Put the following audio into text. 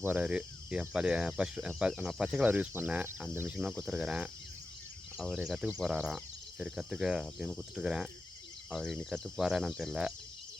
போகிறாரு. என் பழைய ஃபஸ்ட் நான் பச்சை கலர் யூஸ் பண்ணேன், அந்த மிஷின் தான் கொடுத்துருக்குறேன். அவர் கற்றுக்க போகிறாராம். சரி கற்றுக்க அப்படின்னு கொடுத்துட்டுருக்குறேன். அவர் இன்னைக்கு கற்றுக்க போகிறாரான்னு தெரில.